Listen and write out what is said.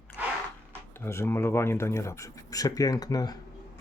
Także malowanie Daniela przepiękne.